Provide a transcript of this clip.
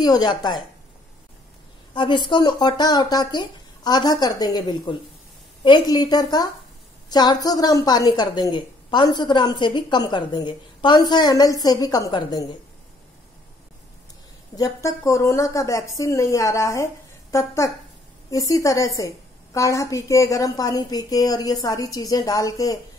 हो जाता है। अब इसको हम औटा औटा के आधा कर देंगे, बिल्कुल 1 लीटर का 400 ग्राम पानी कर देंगे, 500 ग्राम से भी कम कर देंगे, 500 ml से भी कम कर देंगे। जब तक कोरोना का वैक्सीन नहीं आ रहा है तब तक इसी तरह से काढ़ा पी के, गर्म पानी पी के और ये सारी चीजें डाल के।